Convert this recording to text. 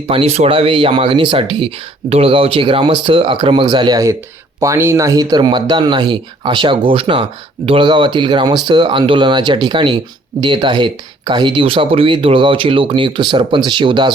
पाणी सोडावे या मागणीसाठी धुळगावचे ग्रामस्थ आक्रमक झाले आहेत. पाणी नाही तर मतदान नाही अशा घोषणा धुळगावातील ग्रामस्थ आंदोलनाच्या ठिकाणी देत आहेत. काही दिवसापूर्वी धुळगावचे लोकनियुक्त सरपंच शिवदास.